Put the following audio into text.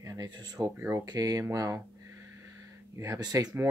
And I just hope you're okay and well. You have a safe morning.